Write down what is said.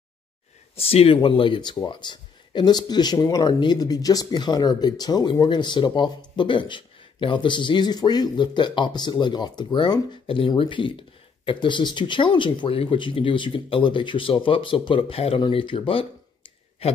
Seated one-legged squats. In this position, we want our knee to be just behind our big toe, and we're going to sit up off the bench. Now, if this is easy for you, lift that opposite leg off the ground and then repeat. If this is too challenging for you, what you can do is you can elevate yourself up. So put a pad underneath your butt, have